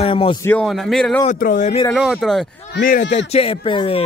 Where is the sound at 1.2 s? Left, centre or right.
Left.